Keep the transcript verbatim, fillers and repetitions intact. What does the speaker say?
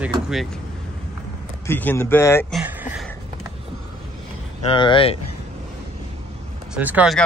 Take a quick peek in the back. All right. So this car's got